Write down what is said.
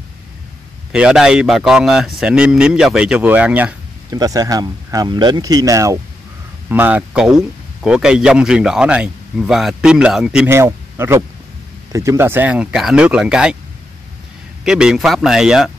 Thì ở đây bà con sẽ nêm nếm gia vị cho vừa ăn nha. Chúng ta sẽ hầm đến khi nào mà củ của cây dong riềng đỏ này và tim lợn, tim heo nó rụt thì chúng ta sẽ ăn cả nước lẫn cái. Cái biện pháp này á.